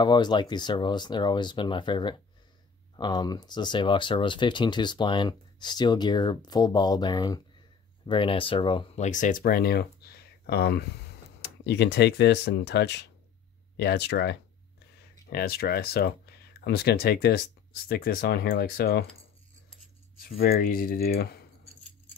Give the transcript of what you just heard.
I've always liked these servos. They've always been my favorite. So the Savox servos, 15-tooth spline, steel gear, full ball bearing. Very nice servo. Like I say, it's brand new. You can take this and touch. Yeah, it's dry. Yeah, it's dry. So I'm just going to take this, stick this on here like so. It's very easy to do.